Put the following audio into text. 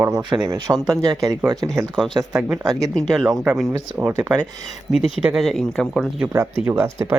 পরামর্শ নেবেন। সন্তান যারা ক্যারি করেছেন হেলথ কনসিয়াস থাকবেন। আজকের দিনটা long term invest হতে পারে। বিদেশি টাকা যা ইনকাম করার কিছু প্রাপ্তিযোগ আসতে পারে।